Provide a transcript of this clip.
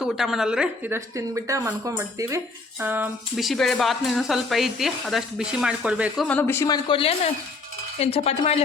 ಊಟ ಮಾಡಲ್ರಿ, ಇದಷ್ಟು ತಿಂದ್ಬಿಟ್ಟು ಮನ್ಕೊಂಡ್ಬಿಡ್ತೀವಿ. ಬಿಸಿಬೇಳೆ ಬಾತ್ನ ಇನ್ನೂ ಸ್ವಲ್ಪ ಐತಿ, ಅದಷ್ಟು ಬಿಸಿ ಮಾಡಿಕೊಡ್ಬೇಕು. ಮನು, ಬಿಸಿ ಮಾಡಿಕೊಡ್ಲೇನು ಏನು ಚಪಾತಿ ಮಾಡಲಿ?